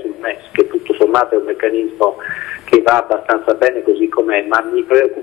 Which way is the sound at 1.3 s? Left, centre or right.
Centre.